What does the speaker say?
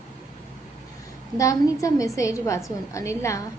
दामिनीचा message वाचून अनिलला.